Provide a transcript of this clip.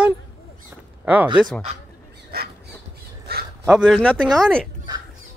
Oh, this one. Oh, but there's nothing on it.